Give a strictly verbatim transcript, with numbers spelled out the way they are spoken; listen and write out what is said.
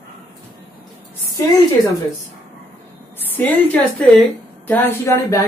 Sale చేసాం friends. Sale చేస్తే cash కానీ బ్యాంక్.